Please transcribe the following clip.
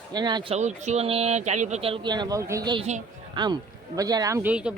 એના 1440-50 રૂપિયાના ભાવ થઈ જાય છે. આમ બજાર આમ જોઈએ તો.